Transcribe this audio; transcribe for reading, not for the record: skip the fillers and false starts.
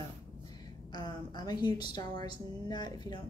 I'm a huge Star Wars nut, if you don't